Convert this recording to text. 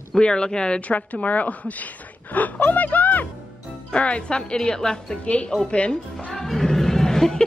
We are looking at a truck tomorrow. Oh, she's like, oh my God! All right, some idiot left the gate open.